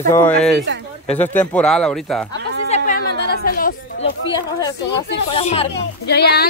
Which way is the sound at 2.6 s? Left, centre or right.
Left.